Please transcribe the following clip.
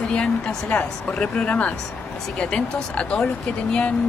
Serían canceladas o reprogramadas. Así que atentos a todos los que tenían.